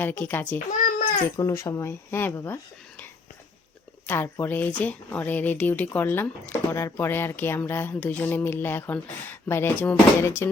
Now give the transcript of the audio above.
আর কি কাজে যে কোনো সময়। হ্যাঁ বাবা। তারপরে এই যে ওরে রেডি উডি করলাম, করার পরে আর কি আমরা দুজনে মিললে এখন বাইরে যাবো বাজারের জন্য।